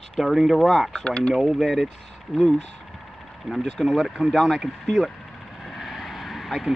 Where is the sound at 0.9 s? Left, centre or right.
Left.